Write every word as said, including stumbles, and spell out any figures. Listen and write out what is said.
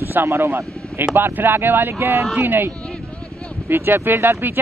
Summer Umar एक बार फिर आगे वाली गेंद, जी नहीं, पीछे फील्डर पीछे।